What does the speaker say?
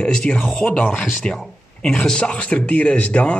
Is deur God daar gestel. En gesagstrukture is daar.